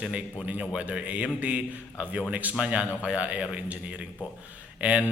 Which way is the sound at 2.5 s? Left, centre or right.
Right.